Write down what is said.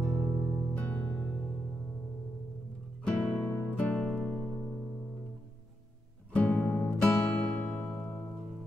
(no speech)